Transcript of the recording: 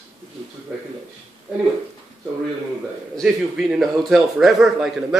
due to regulation. Anyway, so really new layer. As if you've been in a hotel forever, like in America.